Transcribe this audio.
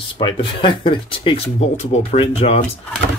Despite the fact that it takes multiple print jobs.